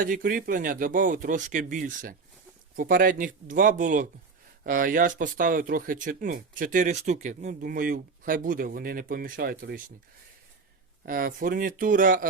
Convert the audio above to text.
Кріплення додав трошки більше. Попередніх два було, я ж поставив трохи, ну, 4 штуки. Ну, думаю, хай буде, вони не помішають лишні. Фурнітура.